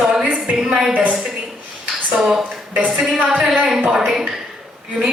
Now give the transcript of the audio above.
Always been my destiny. So destiny മാത്രമല്ല important. You need.